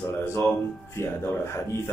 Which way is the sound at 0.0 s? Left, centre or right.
Left.